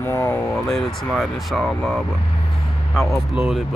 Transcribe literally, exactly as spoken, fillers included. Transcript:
Tomorrow or later tonight, inshallah. But I'll upload it.